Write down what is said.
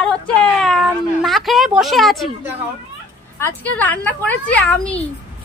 আর হচ্ছে না খেয়ে বসে আছি। আজকে রান্না করেছি আমি।